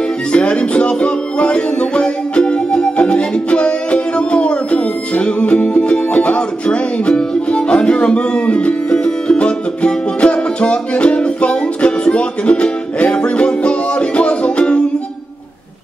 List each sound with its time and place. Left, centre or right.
0.3 s music: left